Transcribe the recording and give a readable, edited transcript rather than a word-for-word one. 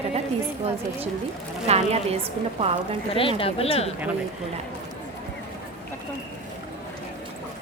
కదా, తీసుకోవాల్సి వచ్చింది. కానీ అది వేసుకున్న పావు గంటకే నాకైతే చిరిగిపోయాయి కూడా.